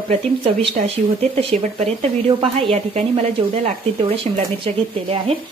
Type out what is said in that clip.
अप्रतिम चविष्ट अशी होते. तर शेवटपर्यंत व्हिडिओ पहा. या ठिकाणी मला जेवढ्या लागतील तेवढ्या शिमला मिरच्या घेतलेल्या आहेत.